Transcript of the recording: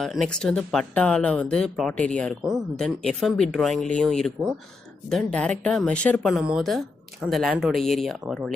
Next வந்து பட்டாவில் வந்து plot area இருக்கும். தென் எஃப்எம்பி ட்ராயிங்லேயும் இருக்கும். தென் டேரெக்டாக மெஷர் பண்ணும் போது அந்த லேண்டோட ஏரியா வரும்.